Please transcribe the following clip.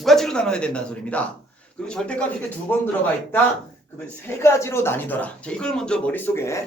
가지로 나눠야 된다는 소리입니다. 그리고 절대값이 이렇게 두 번 들어가 있다. 그러면 세 가지로 나뉘더라. 자, 이걸 먼저 머릿속에.